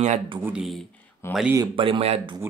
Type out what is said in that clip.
Dugu de ye, Mali ye balimaya dugu.